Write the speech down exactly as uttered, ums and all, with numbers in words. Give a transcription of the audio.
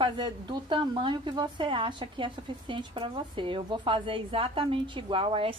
Fazer do tamanho que você acha que é suficiente pra você. Eu vou fazer exatamente igual a essa.